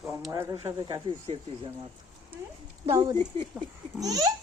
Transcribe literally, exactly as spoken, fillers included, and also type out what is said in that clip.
সম্রাটের সাথে কাছে চেপেছে আমার। দাও।